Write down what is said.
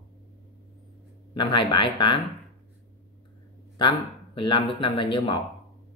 5 2 7 8 8 15 nước 5 ta nhớ 1.